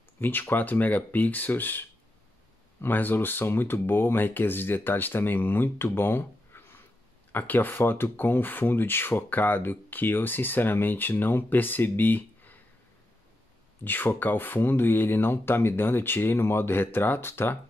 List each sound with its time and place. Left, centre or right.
0.2 s speech: left
13.8 s speech: left